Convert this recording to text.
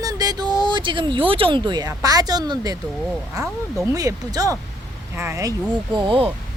빠졌는데도 지금 요 정도야. 빠졌는데도 아우 너무 예쁘죠? 자, 요거.